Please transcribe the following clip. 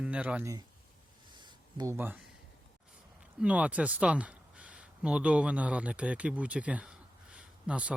Не ранній буба. Ну, а це стан молодого виноградника, який був тільки насаджений.